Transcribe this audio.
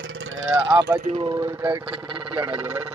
ને આ બાજુ ડાયરેક્ટ કુતિયાણા જવાય.